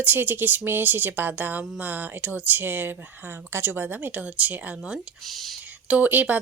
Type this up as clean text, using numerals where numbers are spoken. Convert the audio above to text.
হচ্ছে এই যে কিশমিশ, এই যে বাদাম, এটা হচ্ছে কাজু বাদাম, এটা হচ্ছে অ্যালমন্ড। তো এই।